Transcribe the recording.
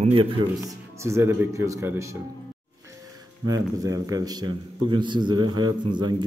Yapıyoruz. Sizleri de bekliyoruz kardeşlerim. Merhaba değerli kardeşlerim. Bugün sizlere hayatınızdan